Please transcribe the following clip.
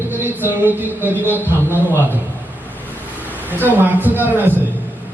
आंबेडकरी चळवळीतील कधी ना थांबणारं वादळ. याच्या मागचं कारण असं आहे.